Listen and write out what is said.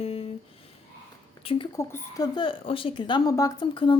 Çünkü kokusu tadı o şekilde ama baktım kınanın